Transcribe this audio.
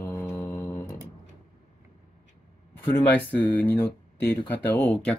車椅子に乗っている方をお客